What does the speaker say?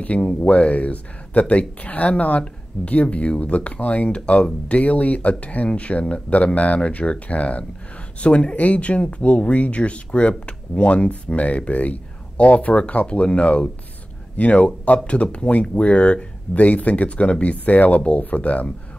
Ways that they cannot give you the kind of daily attention that a manager can. So an agent will read your script once maybe, offer a couple of notes, you know, up to the point where they think it's going to be saleable for them.